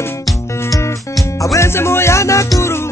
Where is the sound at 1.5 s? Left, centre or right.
Left.